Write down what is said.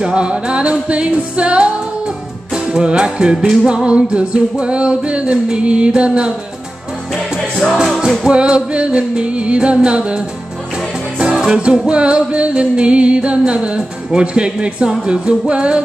Chart? I don't think so. Well, I could be wrong. Does the world really need another? Does the world really need another? Does the world really need another Orange Cake Mix song? Does the world